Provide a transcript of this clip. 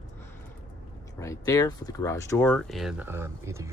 Right there for the garage door and either